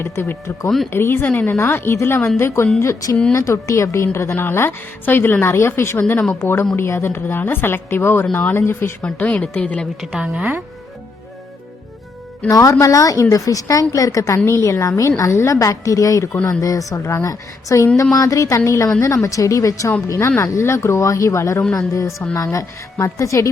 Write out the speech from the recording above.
எடுத்து விட்டுருக்கோம். ரீசன் என்னென்னா, இதில் வந்து கொஞ்சம் சின்ன தொட்டி அப்படின்றதுனால ஸோ இதில் நிறைய ஃபிஷ் வந்து நம்ம போட முடியாதுன்றதுனால செலக்டிவாக ஒரு 4-5 ஃபிஷ் மட்டும் எடுத்து இதில் விட்டுட்டாங்க. நார்மலாக இந்த ஃபிஷ் டேங்க்கில் இருக்க தண்ணியில் எல்லாமே நல்ல பாக்டீரியா இருக்கும்னு வந்து சொல்கிறாங்க. ஸோ இந்த மாதிரி தண்ணியில் வந்து நம்ம செடி வச்சோம் அப்படின்னா நல்லா க்ரோ ஆகி வளரும்னு வந்து சொன்னாங்க. மற்ற செடி